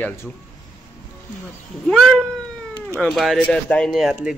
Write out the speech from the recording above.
हाल्छु। पारेर दाहिने हातले।